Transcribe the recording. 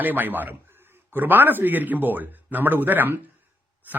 മാറും. കുർബാന സ്വീകരിക്കുമ്പോൾ നമ്മുടെ ഉദരം.